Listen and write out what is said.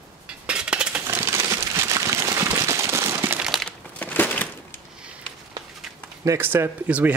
Next step is we